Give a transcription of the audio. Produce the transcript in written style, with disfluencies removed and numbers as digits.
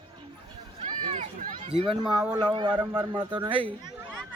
જીવનમાં આવો લાવો વારંવાર મળતો નહીં.